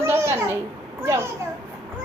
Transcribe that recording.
দরকার নেই, যাও।